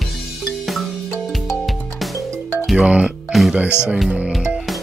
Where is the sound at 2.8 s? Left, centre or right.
Right.